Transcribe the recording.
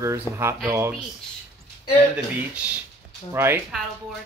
And hot dogs. And beach. And the beach, right? Paddleboard.